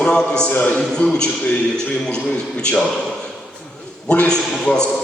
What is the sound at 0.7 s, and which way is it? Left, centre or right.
A man's voice, centre.